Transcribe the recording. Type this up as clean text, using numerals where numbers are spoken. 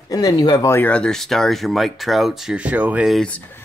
And then you have all your other stars, your Mike Trouts, your Shoheis.